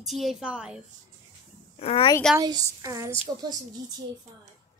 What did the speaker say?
GTA 5. Alright, guys. Alright, let's go play some GTA 5.